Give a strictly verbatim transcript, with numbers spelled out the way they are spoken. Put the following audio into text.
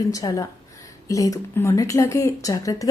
లేదు, మొన్నట్లాగే జాగ్రత్తగా.